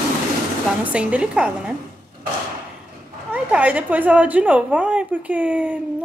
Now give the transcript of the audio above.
Pra não ser indelicada, né? Aí tá, aí depois ela de novo, ai, porque...